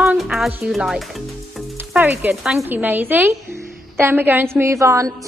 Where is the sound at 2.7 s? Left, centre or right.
Right.